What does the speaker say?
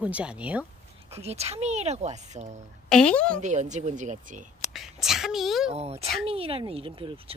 곤지 아니에요? 그게 차밍이라고 왔어. 엥? 근데 연지곤지 같지? 차밍? 어, 차밍이라는 이름표를 붙여.